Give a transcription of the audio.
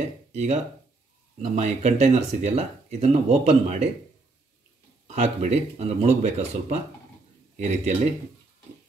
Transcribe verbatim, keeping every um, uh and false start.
ಈಗ ನಮ್ಮ ಈ ಕಂಟೈನರ್ಸ್ ಇದೆಯಲ್ಲ, ಇದನ್ನು ಓಪನ್ ಮಾಡಿ ಹಾಕಿಬಿಡಿ. ಅಂದರೆ ಮುಳುಗಬೇಕು ಸ್ವಲ್ಪ ಈ ರೀತಿಯಲ್ಲಿ.